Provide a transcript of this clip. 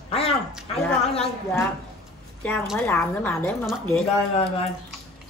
Phải không? Phải Dạ. con ở đây. Dạ. Cha còn phải làm nữa mà để mà mất việc. Rồi rồi rồi.